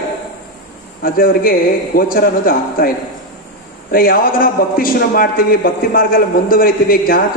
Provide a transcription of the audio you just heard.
ಆದ್ರೆ ಅವರಿಗೆ ಗೋಚರ ಅನ್ನೋದು ಆಗ್ತಾ ಇಲ್ಲ. ಅಂದ್ರೆ ಯಾವಾಗ ನಾವು ಭಕ್ತಿ ಶುರು ಮಾಡ್ತೀವಿ, ಭಕ್ತಿ ಮಾರ್ಗದಲ್ಲಿ ಮುಂದುವರಿತೀವಿ, ಜ್ಞಾನ.